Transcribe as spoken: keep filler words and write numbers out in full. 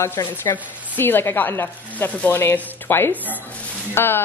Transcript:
Or on Instagram see like I got enough stuff for bolognese twice. Uh,